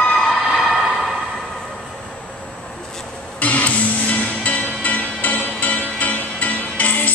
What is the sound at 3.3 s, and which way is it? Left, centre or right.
Music, left.